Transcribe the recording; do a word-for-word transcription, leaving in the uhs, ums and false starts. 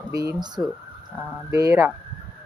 Beans, బీర.